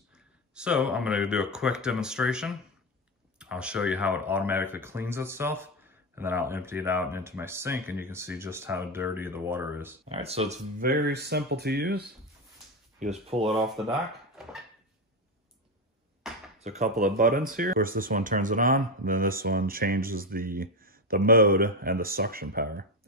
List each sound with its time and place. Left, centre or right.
0.6 s speech: centre
10.0 s speech: centre
13.5 s speech: centre
16.5 s speech: right